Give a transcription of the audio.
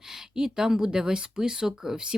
І там буде весь список, всі.